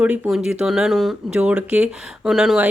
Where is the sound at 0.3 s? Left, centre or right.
Centre.